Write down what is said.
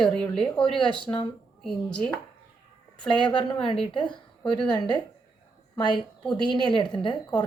ചെറിയുള്ളി, ഒരു കഷ്ണം ഇഞ്ചി, ഫ്ലേവറിന് വേണ്ടിയിട്ട് ഒരു തണ്ട് പുതിനയില എടുത്തിട്ടുണ്ട്.